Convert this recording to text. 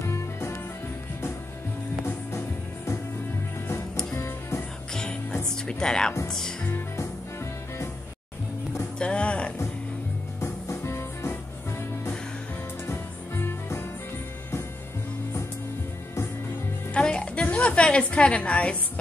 Okay, let's tweet that out. Done. I mean, the new event is kind of nice,